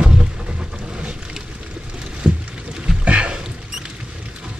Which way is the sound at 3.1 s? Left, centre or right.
Right.